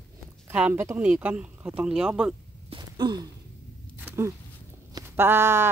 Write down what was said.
ข้ามไปตรงนี้ก่อน ข้อยต้องเหลียวเบิ่ง ไป